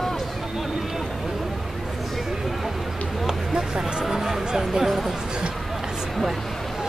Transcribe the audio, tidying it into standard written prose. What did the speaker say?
No parece una canción de gordos. Bueno.